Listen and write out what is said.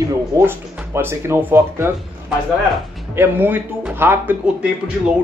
Meu rosto, pode ser que não foque tanto, mas galera, é muito rápido o tempo de load.